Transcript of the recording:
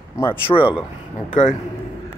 My trailer, okay?